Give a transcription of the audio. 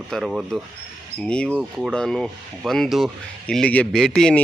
ಇರ್ಬೋದು. ನೀವು ಕೂಡ ಬಂದು ಇಲ್ಲಿಗೆ ಭೇಟಿ.